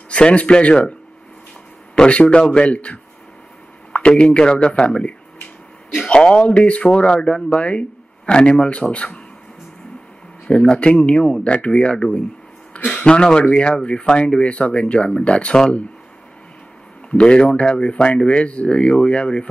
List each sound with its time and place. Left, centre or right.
0.1 s speech: left
2.0 s speech: centre
7.2 s speech: centre
10.8 s speech: left
17.1 s speech: left